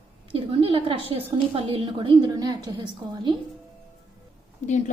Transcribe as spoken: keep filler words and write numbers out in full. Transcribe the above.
ఇదిగోండి, ఇలా క్రష్ చేసుకుని పల్లీలను కూడా ఇందులోనే యాడ్ చేసేసుకోవాలి. దీంట్లో.